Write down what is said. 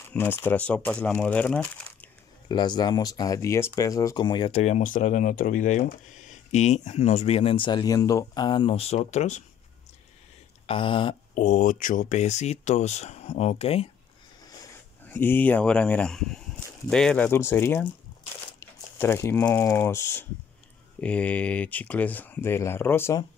Nuestras sopas La Moderna las damos a 10 pesos, como ya te había mostrado en otro video, y nos vienen saliendo a nosotros a 8 pesitos, ¿ok? Y ahora mira, de la dulcería trajimos chicles de la Rosa.